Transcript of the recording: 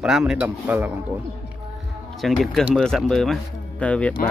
15នេះ17បងប្អូនអញ្ចឹងយើងកឹះមើលសាក់មើលមកទៅវា។